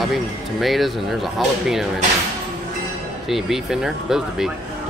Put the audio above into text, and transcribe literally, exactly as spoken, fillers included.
Tomatoes, and there's a jalapeno in there. See any beef in there? Supposed to be.